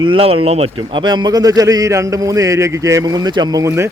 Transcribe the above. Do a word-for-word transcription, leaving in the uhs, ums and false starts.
ഉള്ള വെള്ളം പറ്റും. അപ്പോൾ നമുക്ക് എന്താ വെച്ചാൽ ഈ രണ്ട് മൂന്ന് ഏരിയക്ക് കേമങ്കുന്ന്, ചെമ്മങ്കുന്ന്.